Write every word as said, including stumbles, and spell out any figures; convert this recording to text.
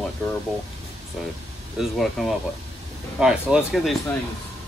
Durable. So this is what I come up with. All right, so let's get these things.